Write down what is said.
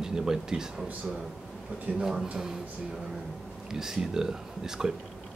Gingivitis. 好色，要填到肮脏东西外面。 You see it's quite.